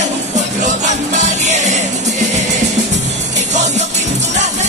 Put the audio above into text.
Un pueblo tan valiente que cogió pinturas de